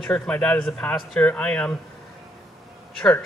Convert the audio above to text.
Church. My dad is a pastor. I am church.